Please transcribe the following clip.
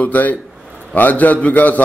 అవుతాయి. ఆధ్యాత్మిక.